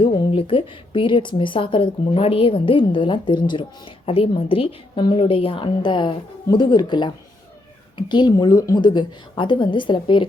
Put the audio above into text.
உங்களுக்கு periods miss ஆகிறதுக்கு முன்னாடியே வந்து இந்த இதெல்லாம் தெரிஞ்சிடும். அதே மாதிரி நம்மளுடைய அந்த முதுகு இருக்குல்ல, கீழ் முதுகு, அது வந்து சில பேருக்கு.